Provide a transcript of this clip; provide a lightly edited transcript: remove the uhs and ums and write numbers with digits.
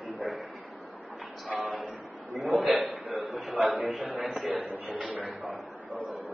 We know that the virtualization landscape has been changing very fast because of the